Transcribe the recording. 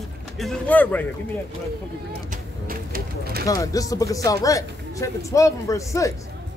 Is his word right here. Give me that what I told you to bring out. Con, this is the book of Sirach, chapter 12 and verse 6.